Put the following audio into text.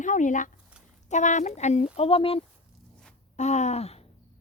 เฮานี่ละ แต่ว่ามันอันโอเวอร์แมน